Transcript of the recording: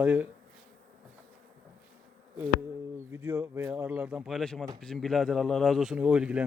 Video veya arılardan paylaşamadık. Bizim birader, Allah razı olsun, o ilgilendi.